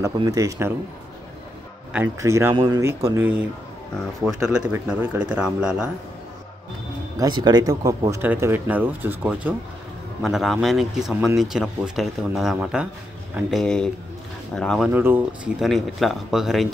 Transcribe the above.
మండపం అయితే వేసినారు. అండ్ శ్రీరామునివి కొన్ని పోస్టర్లు అయితే పెట్టినారు. ఇక్కడైతే రామ్లాలా గాయస్, ఇక్కడైతే ఒక పోస్టర్ అయితే పెట్టినారు, చూసుకోవచ్చు. మన రామాయణానికి సంబంధించిన పోస్టర్ అయితే ఉన్నదన్నమాట. అంటే రావణుడు సీతని ఎట్లా అపహరించాడు.